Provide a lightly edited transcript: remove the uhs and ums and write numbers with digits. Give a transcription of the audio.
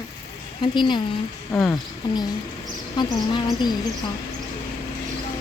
วันที่ 1 อันนี้เขาต้องมาวันที่ 22.